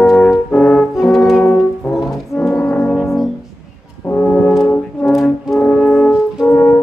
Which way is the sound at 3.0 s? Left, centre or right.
Centre.